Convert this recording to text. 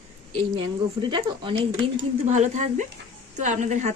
এই ম্যাঙ্গো ফ্রুটিটা তো অনেক দিন কিন্তু ভালো থাকবে। তো আপনাদের হাত।